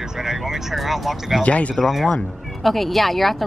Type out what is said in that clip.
Right now. You want me to turn around, walk to Yeah, he's at the wrong one. Okay, yeah, you're at the